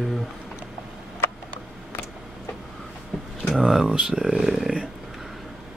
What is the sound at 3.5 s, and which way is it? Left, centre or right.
Speech, centre.